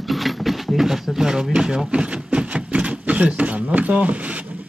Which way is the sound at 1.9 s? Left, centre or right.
Right.